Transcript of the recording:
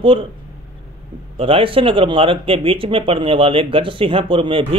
रायसिंहनगर मार्ग के बीच में पड़ने वाले गजसिंहपुर में भी